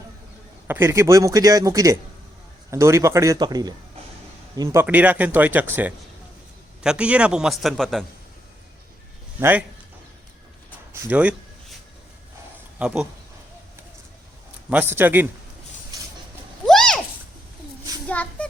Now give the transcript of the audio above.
આ ફિરકી ભોય મૂકી દે હોય તો મૂકી દે અને દોરી પકડી હોય તો પકડી લે. એમ પકડી રાખે ને તોય ચકશે. ચકી જાય ને આપું મસ્તન પતંગ. નહીં જોયું આપું? મસ્ત ચગીન. જાતે.